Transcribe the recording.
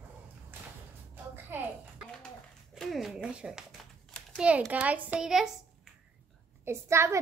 Okay. Nice one. Here, guys, see this? It starts with.